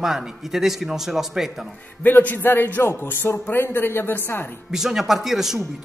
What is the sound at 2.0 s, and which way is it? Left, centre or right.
A woman's voice, left.